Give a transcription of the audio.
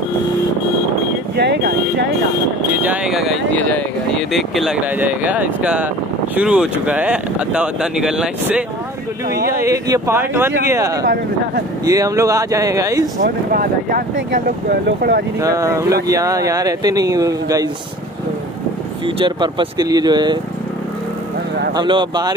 ये जाएगा, ये जाएगा, ये जाएगा गाइस, ये जाएगा। ये देख के लग रहा है जाएगा। इसका शुरू हो चुका है अद्धा अद्धा निकलना इससे। गोलू भैया एक ये पार्ट बन गया, ये हम लोग आ जाए गाइस। बहुत दिन बाद आए। जानते हैं क्या लोग लोफड़बाजी नहीं करते। हम लोग यहाँ रहते नहीं guys, future purpose के लिए जो है हम लोग अब बाहर।